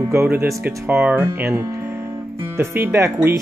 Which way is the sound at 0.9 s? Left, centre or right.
Centre.